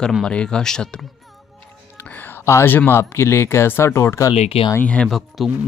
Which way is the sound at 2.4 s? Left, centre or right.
Left.